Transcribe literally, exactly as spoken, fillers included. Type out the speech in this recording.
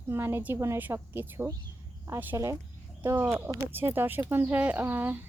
মানে জীবনের সব কিছু আসলে। তো হচ্ছে দর্শক বন্ধুরা।